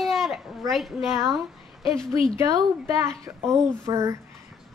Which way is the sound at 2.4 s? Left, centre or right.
Right.